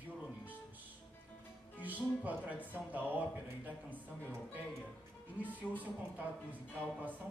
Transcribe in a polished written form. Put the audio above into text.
Violonistas. E junto à tradição da ópera e da canção europeia, iniciou seu contato musical com a São